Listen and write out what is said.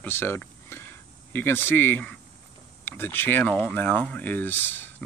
Episode. You can see the channel now is